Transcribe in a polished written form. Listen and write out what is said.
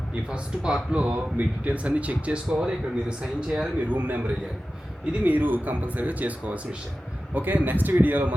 ఈ ఫస్ట్ పార్ట్లో మీ డీటెయిల్స్ అన్నీ చెక్ చేసుకోవాలి. ఇక్కడ మీరు సైన్ చేయాలి, మీ రూమ్ నెంబర్ వేయాలి. ఇది మీరు కంపల్సరీగా చేసుకోవాల్సిన విషయం. ఓకే, నెక్స్ట్ వీడియోలో.